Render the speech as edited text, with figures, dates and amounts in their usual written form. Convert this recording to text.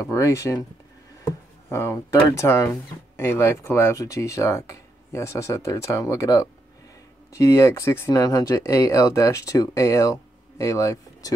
Collaboration. Third time Alife collabs with G-Shock. Yes, I said third time. Look it up. GDX 6900 AL-2 AL Alife 2.